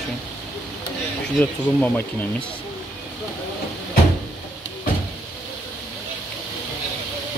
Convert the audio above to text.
Şu da tulumba makinemiz.